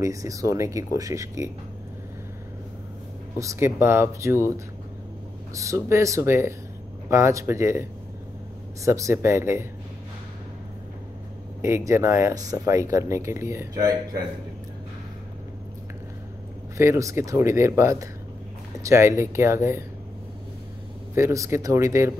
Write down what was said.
सी सोने की कोशिश की। उसके बावजूद सुबह सुबह 5 बजे सबसे पहले एक जना आया सफाई करने के लिए। चाय चाय दीजिए। फिर उसके थोड़ी देर बाद चाय लेके आ गए। फिर उसके थोड़ी देर।